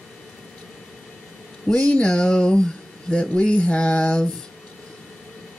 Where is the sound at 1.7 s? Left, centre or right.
Left.